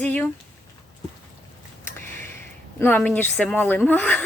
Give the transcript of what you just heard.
Ну, а мені ж все мало і мало.